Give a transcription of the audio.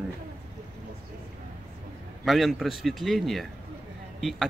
Момент просветления и